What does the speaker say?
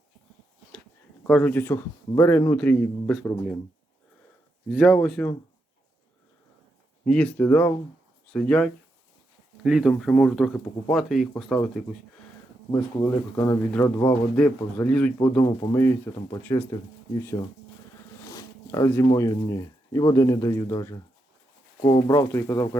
Кажуть, ось, бери нутрії без проблем. Взяв ось, їсти дав, сидять. Літом ще можу трохи покупати їх, поставити якусь миску велику, на відра два води, залізуть по дому, помиються, там почистив і все. А зимою ні. І води не даю навіть. Кого брав, той казав,